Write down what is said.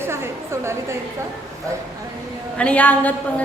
आहे सोनालीताईंचा. आणि या अंगात पंगत.